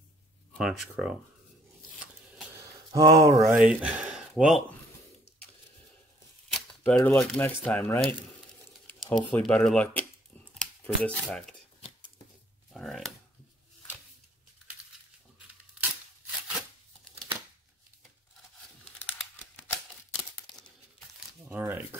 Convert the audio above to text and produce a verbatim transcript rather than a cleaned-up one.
Honchkrow. All right. Well, better luck next time, right? Hopefully better luck for this pack. All right. All right.